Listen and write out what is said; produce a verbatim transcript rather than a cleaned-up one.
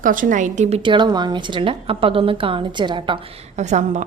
കുറച്ച് നൈറ്റി ബിറ്റുകളും വാങ്ങിച്ചിട്ടുണ്ട്. അപ്പോൾ അതൊന്ന് കാണിച്ചു തരാം കേട്ടോ സംഭവം.